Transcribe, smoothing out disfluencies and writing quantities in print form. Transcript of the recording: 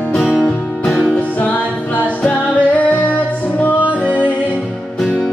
And the sign flashed out its warning.